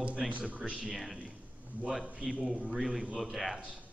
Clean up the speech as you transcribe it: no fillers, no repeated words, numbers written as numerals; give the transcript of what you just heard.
Thinks of Christianity, what people really look at.